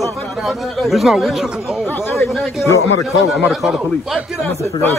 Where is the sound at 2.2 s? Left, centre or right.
Centre.